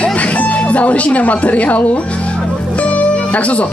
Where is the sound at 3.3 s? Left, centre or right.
Left.